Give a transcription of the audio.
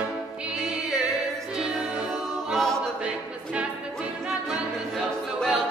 Here's to all the thankless tasks that do not lend themselves so well.